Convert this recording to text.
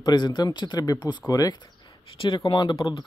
Prezentăm ce trebuie pus corect și ce recomandă producătorul.